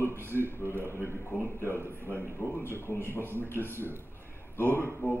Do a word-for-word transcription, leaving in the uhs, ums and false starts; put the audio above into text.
Bizi böyle hani bir konuk geldi falan gibi olunca konuşmasını kesiyor. Doğru.